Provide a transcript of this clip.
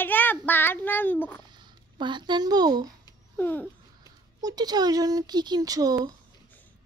ভাত আনবো। ভাত আনবো? হুম। উঠে ছাগলের জন্য কি কিনছো?